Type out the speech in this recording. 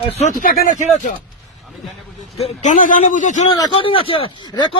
সুতটা কেন ছিঁড়েছ? কেন জানে বুঝেছিল? রেকর্ডিং আছে।